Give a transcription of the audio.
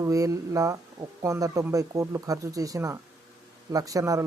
1,190 కోట్లు ఖర్చు చేసిన 1.5 లక్ష.